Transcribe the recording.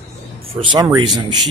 For some reason, she